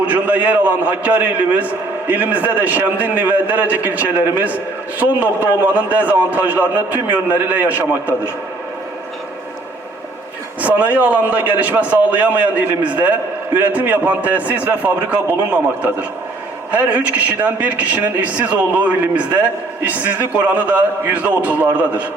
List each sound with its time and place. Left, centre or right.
0.0 s a man's voice: right
10.6 s a man's voice: centre